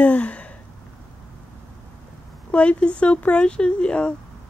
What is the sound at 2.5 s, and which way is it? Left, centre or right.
Speech, centre.